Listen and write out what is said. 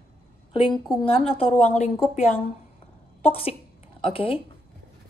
lingkungan atau ruang lingkup yang toxic, oke?